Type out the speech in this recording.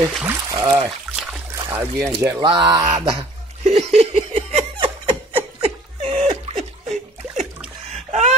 Ai, aguinha gelada.